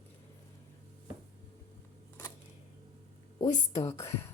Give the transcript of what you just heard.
Ось так.